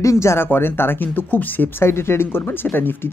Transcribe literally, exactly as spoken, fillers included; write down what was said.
Trading যারা করেন তারা কিন্তু খুব সেফ সাইডে ট্রেডিং করবেন, সেটা নিফটিতে।